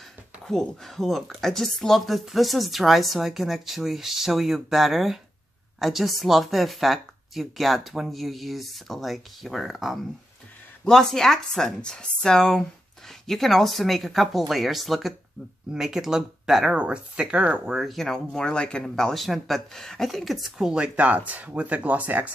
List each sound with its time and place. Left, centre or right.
0.5 s speech: centre
17.7 s speech: centre; by 22.3 s right